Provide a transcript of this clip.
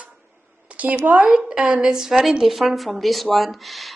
keyboard, and it's very different from this one.